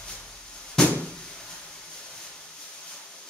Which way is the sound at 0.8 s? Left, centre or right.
Centre.